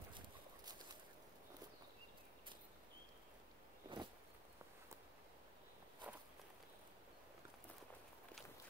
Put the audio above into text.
(no speech)